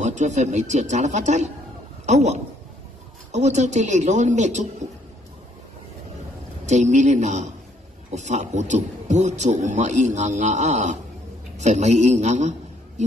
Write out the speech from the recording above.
Atu e fai mai Tiatala, faatali. Aua. Aua tatou te le iloa le mea e tupu. Taimi lena o faapotopoto uma igaga a fai mai igaga.